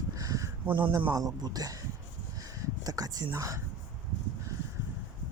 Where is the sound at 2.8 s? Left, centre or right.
Right.